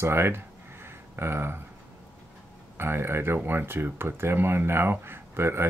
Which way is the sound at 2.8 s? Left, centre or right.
Right.